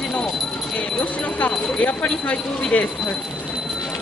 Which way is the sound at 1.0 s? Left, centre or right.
Left.